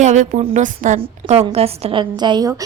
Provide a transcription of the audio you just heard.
হবে পুণ্য স্নান, গঙ্গা স্নান, যাই হোক।